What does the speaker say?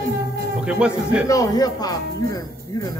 Okay, what's his hit? You know hip hop, you didn't.